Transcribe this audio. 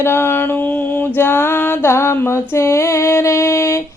રણુજા ધામ છે રે.